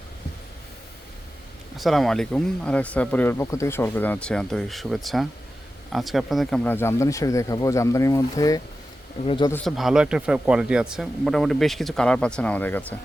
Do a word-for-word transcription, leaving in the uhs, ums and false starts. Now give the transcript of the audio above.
আসসালামু আলাইকুম, আর এক পরিবার পক্ষ থেকে সকলকে জানাচ্ছি আন্তরিক শুভেচ্ছা। আজকে আপনাদেরকে আমরা জামদানি শাড়ি দেখাবো। জামদানির মধ্যে এগুলো যথেষ্ট ভালো একটা কোয়ালিটি আছে, মোটামুটি বেশ কিছু কালার পাচ্ছেন আমাদের কাছে।